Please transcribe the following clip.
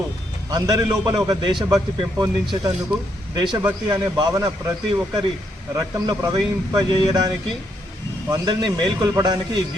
అందరి లోపల ఒక దేశభక్తి పెంపొందించేటందుకు, దేశభక్తి అనే భావన ప్రతి ఒక్కరి రక్తంలో ప్రవహింపజేయడానికి, అందరినీ మేల్కొల్పడానికి.